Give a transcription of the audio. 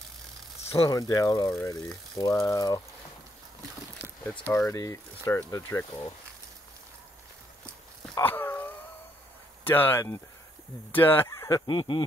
Slowing down already. Wow. It's already starting to trickle. Done. Done.